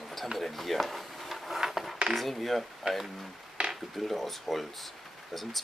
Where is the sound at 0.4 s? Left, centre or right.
Centre.